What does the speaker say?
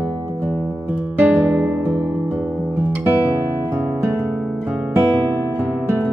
(no speech)